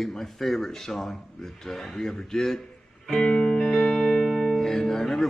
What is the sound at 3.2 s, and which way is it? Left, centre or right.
Music, centre.